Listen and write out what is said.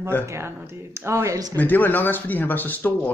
Måtte gerne, og det, åh, jeg elsker Men det var nok også, fordi han var så stor.